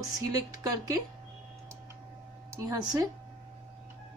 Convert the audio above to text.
Select करके यहाँ से।